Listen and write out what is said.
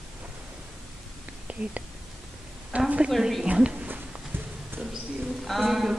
Kate, don't lick my hand. It's up to you. What do you feel?